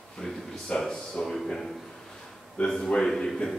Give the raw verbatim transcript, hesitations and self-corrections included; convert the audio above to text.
Pretty precise, so you can, that's the way you can.